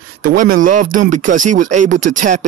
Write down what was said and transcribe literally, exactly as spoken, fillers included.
The women loved him because he was able to tap